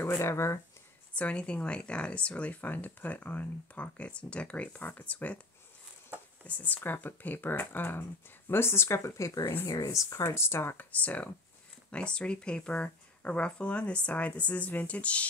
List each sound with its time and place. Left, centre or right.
0.2 s speech: left
1.1 s speech: left
6.4 s speech: left
10.2 s speech: left
10.9 s speech: left